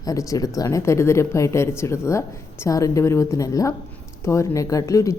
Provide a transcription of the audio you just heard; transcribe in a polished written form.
അരച്ചെടുത്തതാണ്. തരിതരിപ്പായിട്ട് അരച്ചെടുത്തത്, ചാറിന്റെ പരുവത്തിനല്ല, തോരനെക്കാട്ടിലും ഒരു